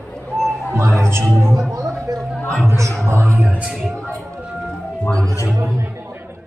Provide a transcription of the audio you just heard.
মায়ের জন্য আমরা সবাই আছি, মায়ের জন্য।